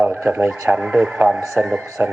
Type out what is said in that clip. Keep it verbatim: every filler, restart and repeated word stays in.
เราจะไม่ฉันด้วยความสนุกส